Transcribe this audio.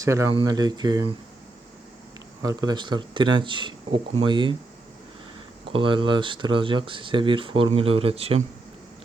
Selamünaleyküm. Arkadaşlar, direnç okumayı kolaylaştıracak size bir formül öğreteceğim.